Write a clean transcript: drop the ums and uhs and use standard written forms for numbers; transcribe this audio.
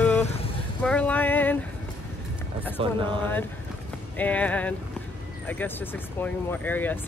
Merlion, Esplanade, and I guess just exploring more areas.